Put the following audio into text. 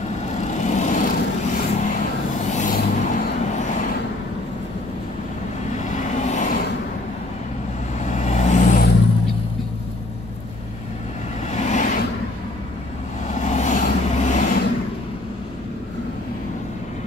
(no speech)